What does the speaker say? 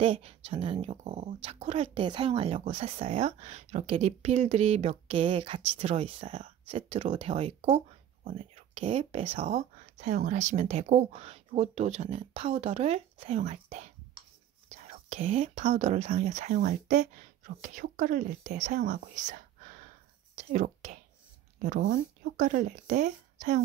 때 저는 요거 차콜 할 때 사용하려고 샀어요. 이렇게 리필들이 몇 개 같이 들어있어요. 세트로 되어 있고 이거는 이렇게 빼서 사용을 하시면 되고, 이것도 저는 파우더를 사용할 때, 자, 이렇게 파우더를 사용할 때 이렇게 효과를 낼 때 사용하고 있어요. 자, 이렇게 이런 효과를 낼 때 사용.